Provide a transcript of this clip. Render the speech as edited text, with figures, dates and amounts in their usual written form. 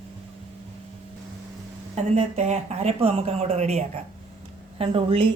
അതിന്റെ അരപ്പ് നമുക്കങ്ങോട്ട് റെഡിയാക്കാം. രണ്ട് ഉള്ളി.